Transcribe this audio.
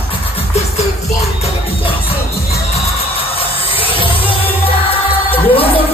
Desde el fondo de mi corazón. Yolanda.